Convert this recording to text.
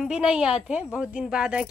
हम भी नहीं आए थे, बहुत दिन बाद आए।